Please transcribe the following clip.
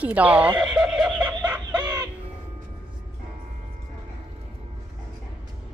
Doll.